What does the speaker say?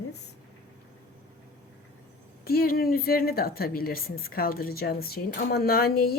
Diğerinin üzerine de atabilirsiniz kaldıracağınız şeyin ama naneyi.